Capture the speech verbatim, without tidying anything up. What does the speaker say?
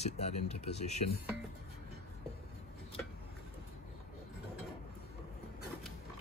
Sit that into position.